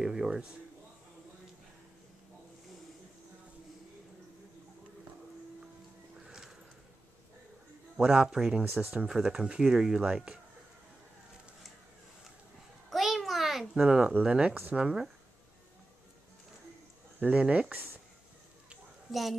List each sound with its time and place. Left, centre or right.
0.0 s a sound: centre
6.2 s music: centre
8.0 s speech: centre
8.6 s speech: right
9.0 s speech: centre
12.9 s a sound: centre
13.8 s speech: centre
17.2 s speech: right
19.1 s a child's voice: centre